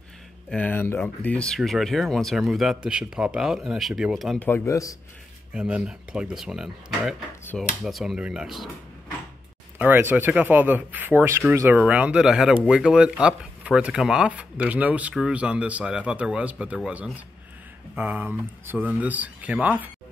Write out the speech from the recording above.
And these screws right here, once I remove that, this should pop out and I should be able to unplug this and then plug this one in. All right, so that's what I'm doing next. All right, so I took off all the four screws that were around it. I had to wiggle it up for it to come off. There's no screws on this side. I thought there was, but there wasn't. So then this came off.